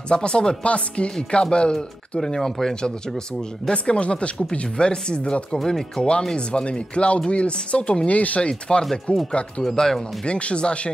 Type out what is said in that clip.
Zapasowe paski i kabel, który nie mam pojęcia, do czego służy. Deskę można też kupić w wersji z dodatkowymi kołami zwanymi Cloud Wheels. Są to mniejsze i twarde kółka, które dają nam większy zasięg.